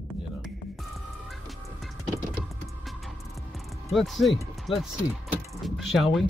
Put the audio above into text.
You know. Let's see. Let's see. Shall we?